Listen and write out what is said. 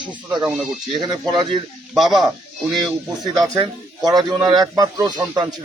সুস্থতা কামনা করছি। এখানে ফরাজির বাবা উনি উপস্থিত আছেন। ফরাজি ওনার একমাত্র সন্তান ছিলেন।